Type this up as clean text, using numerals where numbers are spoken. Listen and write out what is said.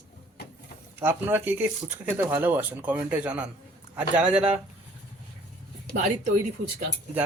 আপনারা কে কে ফুচকা খেতে ভালোবাসেন কমেন্টে জানান। আর যারা যারা বাড়ির তৈরি ফুচকা।